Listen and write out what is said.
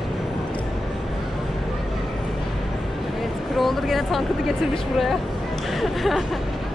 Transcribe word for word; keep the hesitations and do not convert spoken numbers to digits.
Evet, Crawler gene tankını getirmiş buraya.